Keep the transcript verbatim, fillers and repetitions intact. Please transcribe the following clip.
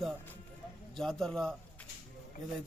జాతరల ఏదైతే.